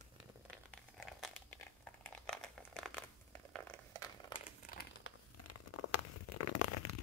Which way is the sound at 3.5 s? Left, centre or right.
Right.